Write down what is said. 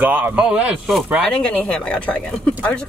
God. Oh, that is so fresh. I didn't get any ham. I got to try again. I was just